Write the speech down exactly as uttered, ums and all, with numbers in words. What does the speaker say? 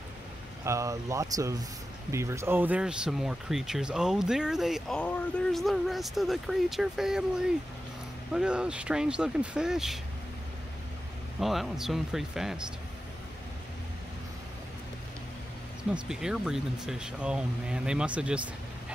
Uh, lots of beavers. Oh, there's some more creatures. Oh, there they are. There's the rest of the creature family. Look at those strange looking fish. Oh, that one's swimming pretty fast. This must be air-breathing fish. Oh man, they must have just